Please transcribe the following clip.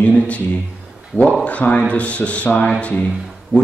Community, what kind of society would